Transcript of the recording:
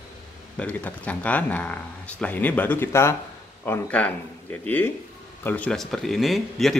Baru kita kencangkan. Nah, setelah ini baru kita on-kan. Jadi kalau sudah seperti ini, dia